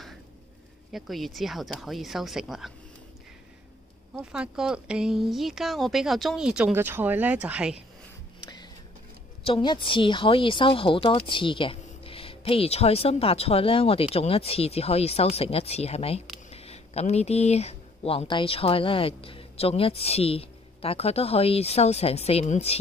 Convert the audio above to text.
一個月之後就可以收成啦。我發覺依家我比較鍾意種嘅菜呢，就係種一次可以收好多次嘅。譬如菜心白菜呢，我哋種一次至可以收成一次，係咪？咁呢啲皇帝菜呢，種一次大概都可以收成四五次。